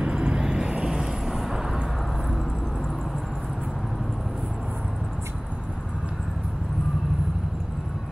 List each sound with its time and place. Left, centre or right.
0.0 s vehicle: right